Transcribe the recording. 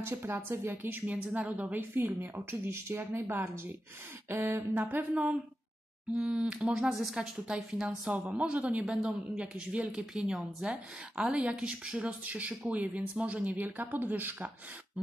Pracę w jakiejś międzynarodowej firmie, oczywiście, jak najbardziej. Na pewno można zyskać tutaj finansowo. Może to nie będą jakieś wielkie pieniądze, ale jakiś przyrost się szykuje, więc może niewielka podwyżka.